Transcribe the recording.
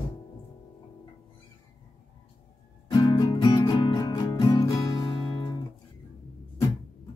(no speech)